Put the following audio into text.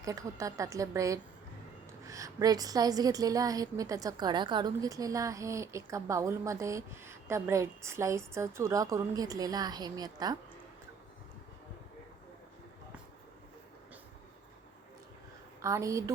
Packet होता त्यातले bread slice घेतलेले आहेत मी, त्याचा कडा काढून घेतलेला आहे. एका बाउलमध्ये त्या ब्रेड स्लाइसचा चुरा करून घेतलेला आहे मी आता. आणि.